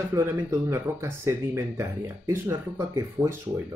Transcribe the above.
Afloramiento de una roca sedimentaria. Es una roca que fue suelo.